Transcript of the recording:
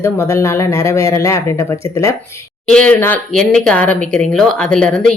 முதல் நாளாக நிறைவேறலை அப்படின்ற பட்சத்தில் 7 நாள் என்னைக்கு ஆரம்பிக்கிறீங்களோ அதுலேருந்து